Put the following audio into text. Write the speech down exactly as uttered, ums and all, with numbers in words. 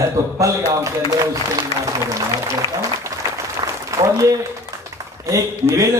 है तो पल गांव के अंदर, उसके लिए मैं आपको धन्यवाद करता हूँ। और ये एक निवेदन।